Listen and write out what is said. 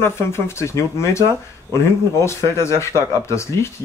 155 Newtonmeter und hinten raus fällt er sehr stark ab. Das liegt